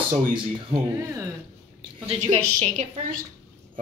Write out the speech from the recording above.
So easy. Oh. Well, did you guys shake it first?